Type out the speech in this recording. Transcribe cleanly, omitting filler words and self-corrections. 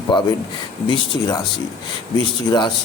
পাবেন বৃশ্চিক রাশি। বৃশ্চিক রাশি।